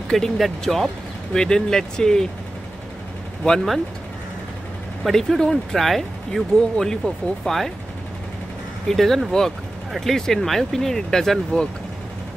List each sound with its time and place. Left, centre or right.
0.1 s speech: centre
3.4 s speech: centre
5.0 s speech: centre
8.8 s speech: centre